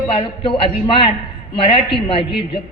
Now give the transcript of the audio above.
बाळगतो अभिमान, मराठी माझी जप.